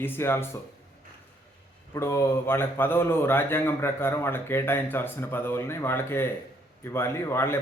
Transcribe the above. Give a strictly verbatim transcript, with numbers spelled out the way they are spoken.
B C also. ఇప్పుడు వాళ్ళకి పదవులు రాజ్యాంగం ప్రకారం వాళ్ళకి కేటాయించాల్సిన పదవుల్ని వాళ్ళకే ఇవ్వాలి, వాళ్ళే.